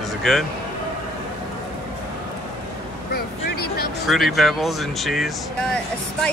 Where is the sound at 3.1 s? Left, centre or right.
Left.